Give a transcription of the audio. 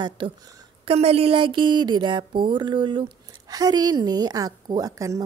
Kembali lagi di dapur Lulu. Hari ini aku akan